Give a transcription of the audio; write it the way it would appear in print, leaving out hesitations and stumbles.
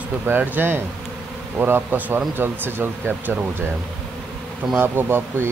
पर बैठ जाएं और आपका स्वार्म जल्द से जल्द कैप्चर हो जाए। तो मैं आपको